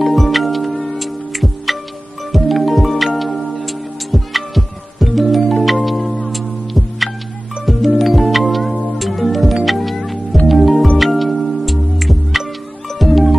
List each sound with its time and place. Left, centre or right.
0.0 s music: centre